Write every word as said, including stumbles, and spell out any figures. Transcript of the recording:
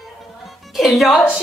Can y'all